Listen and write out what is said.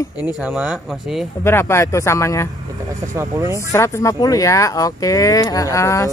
Ini sama masih. Berapa itu samanya? Kita kasih 150 nih. 150 ya. Oke.